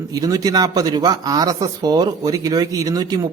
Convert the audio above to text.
240 രൂപ. RSS 4 ഒരു കിലോയ്ക്ക് 230.